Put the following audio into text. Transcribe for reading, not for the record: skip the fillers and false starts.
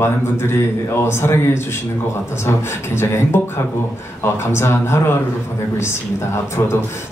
많은 분들이 사랑해 주시는 것 같아서 굉장히 행복하고 감사한 하루하루를 보내고 있습니다. 앞으로도.